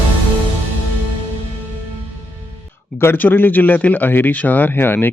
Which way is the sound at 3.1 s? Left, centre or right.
Left.